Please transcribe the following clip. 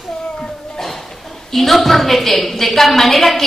I no permetem de cap manera que